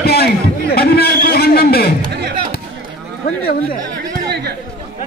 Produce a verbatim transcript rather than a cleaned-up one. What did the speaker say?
Point ಹದಿನಾಲ್ಕು ಹನ್ನೊಂದು. ಒಂದೇ ಒಂದೇ.